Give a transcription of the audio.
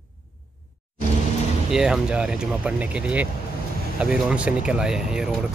ये हम जा रहे हैं जुम्मा पढ़ने के लिए, अभी रूम से निकल आए हैं। ये रोड।